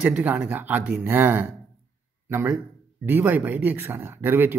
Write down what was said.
കാണുക. അതിന് നമ്മൾ dy by dx കാണുക. ഡെറിവേറ്റീവ്.